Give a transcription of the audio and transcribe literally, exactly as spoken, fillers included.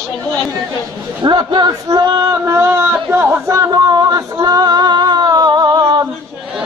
لك اسلام لا تحزنوا اسلام.